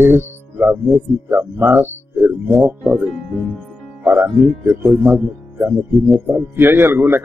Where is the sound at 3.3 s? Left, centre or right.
Centre.